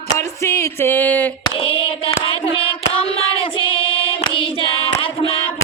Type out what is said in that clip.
ફરસી છે. એક હાથમાં કમળ છે, બીજા હાથમાં.